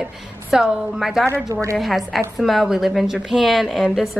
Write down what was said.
So my daughter Jordan has eczema. We live in Japan, and this